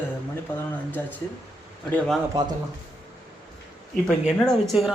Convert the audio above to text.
மணி 11:05 ஆச்சு. அப்படியே வாங்க பார்த்துடலாம். இப்போ இங்கே என்னடா வச்சுக்கிறேன்.